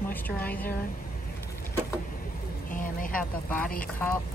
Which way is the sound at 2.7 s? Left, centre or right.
Left.